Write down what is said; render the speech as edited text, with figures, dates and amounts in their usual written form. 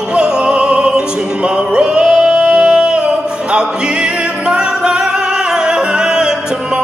Tomorrow, I'll give my life tomorrow.